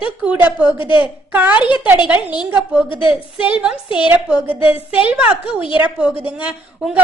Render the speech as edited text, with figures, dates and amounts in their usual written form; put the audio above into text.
கூட போகுது. காரிய தடைகள் நீங்க போகுது. செல்வம் சேர போகுது. செல்வாக்கு உயர போகுதுங்க. உங்க